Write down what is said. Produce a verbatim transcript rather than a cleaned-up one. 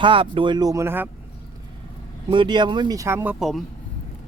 ภาพโดยรวมนะครับ มือเดียวมันไม่มีช้ำครับผม